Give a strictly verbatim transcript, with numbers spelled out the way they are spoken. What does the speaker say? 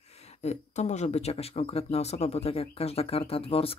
To może być jakaś konkretna osoba, bo tak jak każda karta dworska,